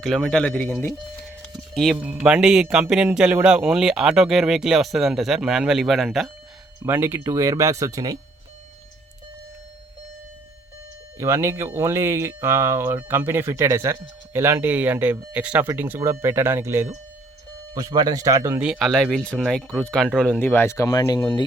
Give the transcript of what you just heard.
కిలోమీటర్లు తిరిగింది. ఈ బండి కంపెనీ నుంచి వెళ్ళి కూడా only auto gear వెహికలే వస్తుందంట సార్, మాన్యువల్ ఇవ్వడంట. బండికి 2 ఎయిర్ బ్యాగ్స్ వచ్చినాయి. ఇవన్నీ ఓన్లీ కంపెనీ ఫిట్టెడే సార్. ఎలాంటి అంటే ఎక్స్ట్రా ఫిట్టింగ్స్ కూడా పెట్టడానికి లేదు. Push button start ఉంది, అలాయ్ వీల్స్ ఉన్నాయి, క్రూజ్ కంట్రోల్ ఉంది, వాయిస్ కమాండింగ్ ఉంది.